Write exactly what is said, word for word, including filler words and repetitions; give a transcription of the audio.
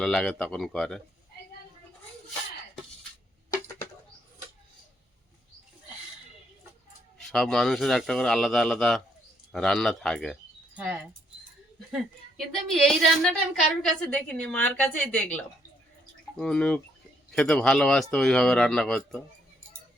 লাগে তখন করে। সব মানুষের একটা করে আলাদা আলাদা রান্না থাকে। হ্যাঁ, কিন্তু আমি এই রান্নাটা আমি কারোর কাছে দেখিনি, মার কাছেই দেখলাম। উনি খেতে ভালোবাসতো, ওইভাবে রান্না করতো।